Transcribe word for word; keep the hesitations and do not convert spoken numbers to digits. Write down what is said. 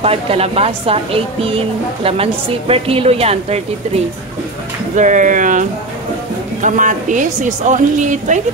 Five kalabasa, eighteen. Kalamansi per kilo yan, thirty-three. Their uh, kamatis is only twenty.